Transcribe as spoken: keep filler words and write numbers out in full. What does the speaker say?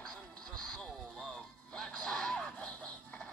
The soul of Maxi.